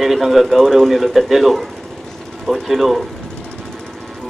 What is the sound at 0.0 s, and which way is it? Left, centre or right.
Speech, centre.